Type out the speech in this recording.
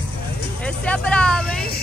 Esse é brabo, hein?